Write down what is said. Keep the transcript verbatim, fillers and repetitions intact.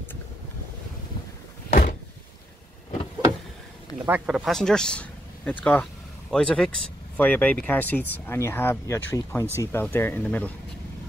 In the back for the passengers, it's got Isofix for your baby car seats, and you have your three-point seat belt there in the middle.